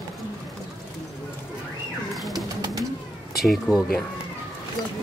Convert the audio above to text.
ठीक हो गया।